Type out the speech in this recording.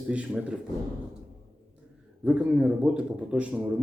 Тисяч метрів проводу. Виконані роботи по поточному ремонту.